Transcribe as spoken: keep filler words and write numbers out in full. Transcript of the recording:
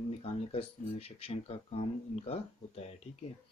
निकालने का, सक्शन का काम इनका होता है, ठीक है।